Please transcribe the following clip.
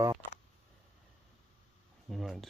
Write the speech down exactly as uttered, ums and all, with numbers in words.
Alright.